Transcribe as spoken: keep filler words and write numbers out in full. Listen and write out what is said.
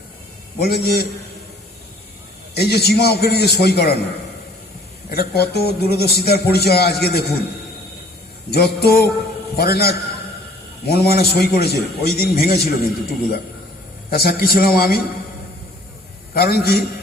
বলবেন যে এই যে চিমা ওকে নিয়ে সই করানো, এটা কত দূরদর্শিতার পরিচয় আজকে দেখুন। যত ফরেনার মন মানে সই করেছে, ওই দিন ভেঙেছিল কিন্তু টুটুদা, তার সাক্ষী ছিলাম আমি। কারণ কি?